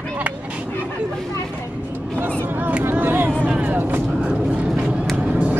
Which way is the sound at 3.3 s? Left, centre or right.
Centre.